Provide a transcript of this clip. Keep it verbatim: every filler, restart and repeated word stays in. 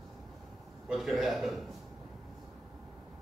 What's gonna happen?